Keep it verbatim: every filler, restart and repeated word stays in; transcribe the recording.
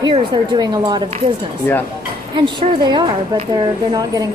Appears they're doing a lot of business. Yeah. And sure they are, but they're they're not getting.